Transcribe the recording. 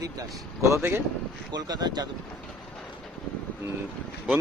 দীপ দাস। কোথা থেকে? কলকাতার যাদবপুর।